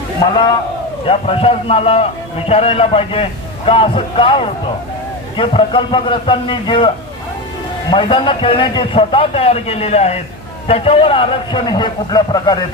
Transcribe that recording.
मला या प्रशासनाला विचारायला पाहिजे का असं का होतं की प्रकल्पग्रस्तांनी जे मैदान खेळण्याचे स्वतः तयार केलेले आहेत, त्याच्यावर आरक्षण हे कुठल्या प्रकारे?